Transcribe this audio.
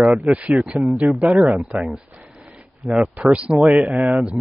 Out if you can do better on things, personally and